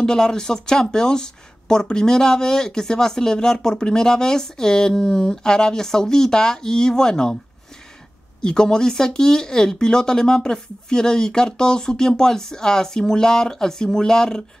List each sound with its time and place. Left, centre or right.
0.0 s speech: centre
8.4 s speech: centre